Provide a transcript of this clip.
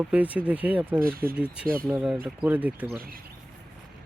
পেয়েছি দেখেই আপনাদেরকে দিচ্ছি, আপনারা এটা করে দেখতে পারেন।